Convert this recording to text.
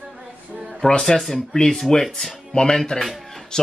Processing, please wait momentarily. So.